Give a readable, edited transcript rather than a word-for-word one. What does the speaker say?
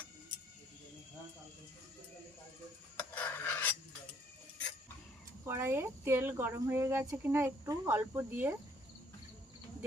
কড়াইয়ে তেল গরম হয়ে গেছে কিনা একটু অল্প দিয়ে।